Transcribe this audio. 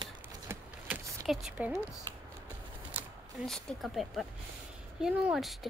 Sketch pens and sticker paper. You know what sticker